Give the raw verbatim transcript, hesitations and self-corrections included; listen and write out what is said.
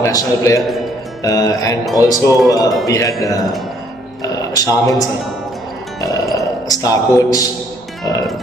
National player, uh, and also uh, we had uh, uh, Shaman sir, uh, star coach. Uh,